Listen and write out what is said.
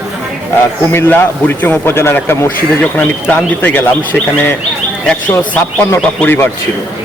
কুমিল্লা বুড়িচং উপজেলার একটা মসজিদে যখন আমি ত্রাণ দিতে গেলাম, সেখানে 156টা পরিবার ছিল।